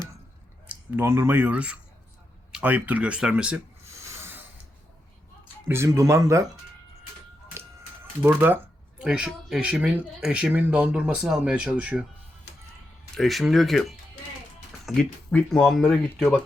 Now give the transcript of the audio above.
Dondurma yiyoruz. Ayıptır göstermesi. Bizim Duman da burada eşimin dondurmasını almaya çalışıyor. Eşim diyor ki git git Muammer'e git diyor bak.